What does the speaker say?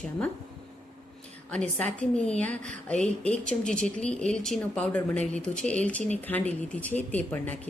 આમાં. અને સાથે મેં અહીંયા 1 ચમચી જેટલી એલચીનો પાવડર બનાવી લીધો છે, એલચીને ખાંડી લીધી છે તે પણ નાખી.